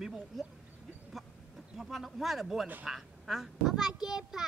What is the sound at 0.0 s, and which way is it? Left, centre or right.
Speech, centre.